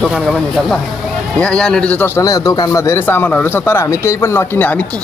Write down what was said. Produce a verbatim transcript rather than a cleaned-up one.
दोकानको पनि निकाल्ला। यहाँ यहाँनिर चाहिँ जस्ट होइन दोकानमा धेरै सामानहरू छ, तर हामी केही पनि नकिने, हामी के।